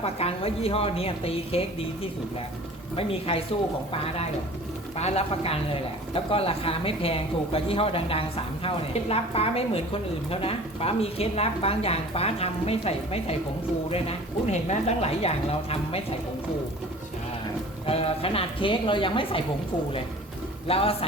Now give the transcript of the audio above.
ประกันว่ายี่ห้อนี้ตีเค้กดีที่สุดแล้ว ไม่มีใครสู้ของป้าได้หรอกป้ารับประกันเลยแหละ แล้วก็ราคาไม่แพงถูกกว่ายี่ห้อดังๆ 3 เท่าเนี่ยเคล็ดลับป้าไม่เหมือนคนอื่นเขานะป้ามีเคล็ดลับบางอย่างป้าทำไม่ใส่ผงฟูด้วยนะคุณเห็นไหมตั้งหลายอย่างเราทำไม่ใส่ผงฟู ใช่ ขนาดเค้กเรายังไม่ใส่ผงฟูเลย เราอาศัย